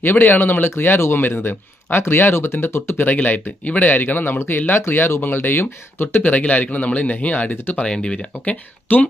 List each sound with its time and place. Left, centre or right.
0.0 s speech: left
3.6 s speech: left
4.4 s speech: left
5.3 s speech: left
7.8 s speech: left
8.9 s speech: left